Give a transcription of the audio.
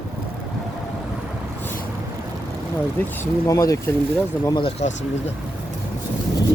Verdik. Şimdi mama dökelim biraz da mama da kalsın burada.